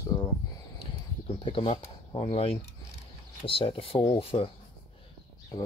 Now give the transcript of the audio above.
So you can pick them up online, a set of four for about